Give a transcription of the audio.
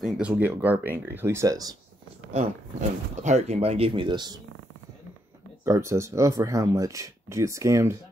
Think this will get Garp angry. So he says, oh, a pirate came by and gave me this. Garp says, oh, for how much? Did you get scammed?